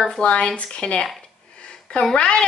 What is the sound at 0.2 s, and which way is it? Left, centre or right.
Speech, left.